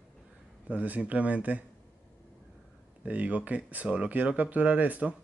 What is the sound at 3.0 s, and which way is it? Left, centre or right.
Speech, centre.